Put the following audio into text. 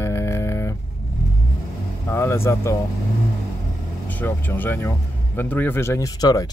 Ale za to przy obciążeniu wędruje wyżej niż wczoraj.